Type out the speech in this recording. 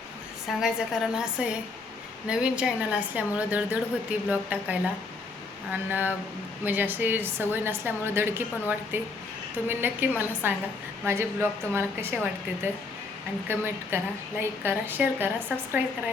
सांगायचं कारण असं आहे, नवीन चॅनल असल्यामुळं दडदड होती ब्लॉग टाकायला आणि म्हणजे अशी सवय नसल्यामुळं दडकी पण वाटते. तुम्ही नक्की मला सांगा माझे ब्लॉग तुम्हाला कसे वाटते तर, आणि कमेंट करा, लाईक करा, शेअर करा, सबस्क्राईब करा.